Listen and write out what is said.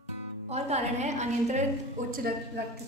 और कारण है अनियंत्रित उच्च रक्त।